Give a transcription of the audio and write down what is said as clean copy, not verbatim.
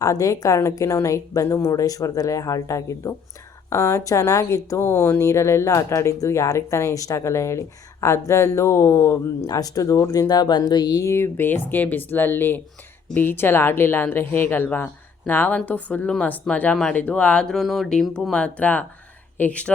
ಅದೇ ಕಾರಣಕ್ಕೆ ನಾವು ನೈಟ್ ಬಂದು ಮುರುಡೇಶ್ವರದಲ್ಲೇ ಹಾಲ್ಟ್ ಆಗಿದ್ದು. ಚೆನ್ನಾಗಿತ್ತು. ನೀರಲ್ಲೆಲ್ಲ ಆಟ ಆಡಿದ್ದು ಯಾರಿಗೆ ತಾನೇ ಇಷ್ಟ ಆಗಲ್ಲ ಹೇಳಿ? ಅದರಲ್ಲೂ ಅಷ್ಟು ದೂರದಿಂದ ಬಂದು ಈ ಬೇಸಿಗೆ ಬಿಸಿಲಲ್ಲಿ ಬೀಚಲ್ಲಿ ಆಡಲಿಲ್ಲ ಅಂದರೆ ಹೇಗಲ್ವಾ? ನಾವಂತೂ ಫುಲ್ಲು ಮಸ್ತ್ ಮಜಾ ಮಾಡಿದ್ದು. ಆದ್ರೂ ಡಿಂಪು ಮಾತ್ರ ಎಕ್ಸ್ಟ್ರಾ.